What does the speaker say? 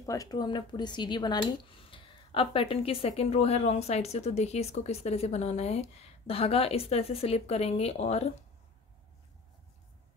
First row हमने पूरी सीधी बना ली। अब पैटर्न की सेकंड रो है रॉन्ग साइड से, तो देखिए इसको किस तरह से बनाना है। धागा इस तरह से स्लिप करेंगे और।